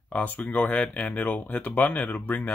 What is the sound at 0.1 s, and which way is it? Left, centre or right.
Speech, left.